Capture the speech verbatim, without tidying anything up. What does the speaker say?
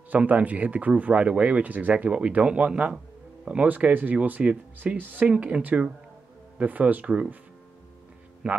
Sometimes you hit the groove right away, which is exactly what we don't want now. But most cases you will see it, see, sink into the first groove. Now,